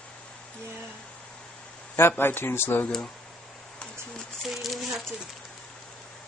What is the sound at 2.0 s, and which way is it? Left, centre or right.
Speech, left.